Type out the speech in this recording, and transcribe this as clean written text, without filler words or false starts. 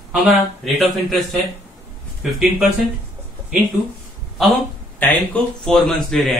हमारा rate of interest है 15% into, अब हम टाइम को 4 मंथ्स ले रहे हैं।